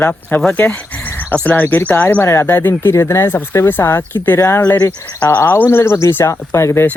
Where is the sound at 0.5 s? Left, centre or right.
Centre.